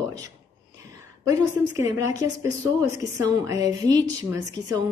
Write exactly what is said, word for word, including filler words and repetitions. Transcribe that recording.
Pois nós temos que lembrar que as pessoas que são é, vítimas, que são